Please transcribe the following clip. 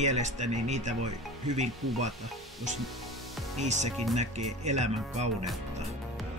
Mielestäni niitä voi hyvin kuvata, jos niissäkin näkee elämän kauneutta.